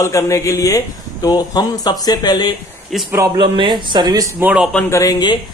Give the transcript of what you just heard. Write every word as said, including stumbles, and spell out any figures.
करने के लिए। तो हम सबसे पहले इस प्रॉब्लम में service mode open करेंगे।